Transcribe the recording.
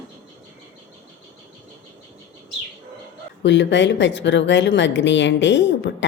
ఉల్లిపాయలు పచ్చిమిరపకాయలు మగ్గినాయండి. ఇప్పుడు.